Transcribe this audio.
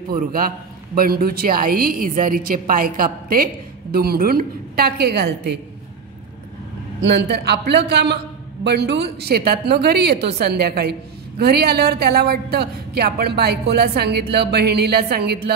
पोरगा. बंडूची आई इजारीचे पाय कापते, दुमडून टाके घालते. नंतर आपलं काम, बंडू शेतातनं घरी येतो संध्याकाळी. घरी आल्यावर त्याला वाटतं की आपण बायकोला सांगितलं, बहिणीला सांगितलं.